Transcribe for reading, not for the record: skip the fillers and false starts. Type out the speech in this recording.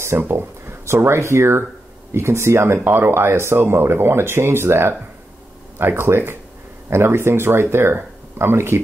Simple. So right here, you can see I'm in AutoISO mode. If I want to change that, I click and everything's right there. I'm going to keep